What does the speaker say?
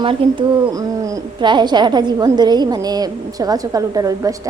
আমার কিন্তু প্রায় সারাটা জীবন ধরেই মানে সকাল সকাল উঠার অভ্যাসটা।